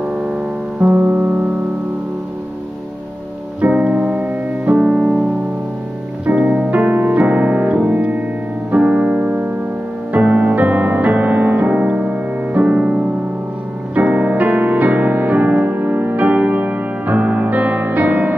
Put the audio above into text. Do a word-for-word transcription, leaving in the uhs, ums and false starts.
(no speech)